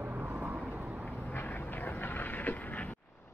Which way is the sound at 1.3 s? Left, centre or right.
Left.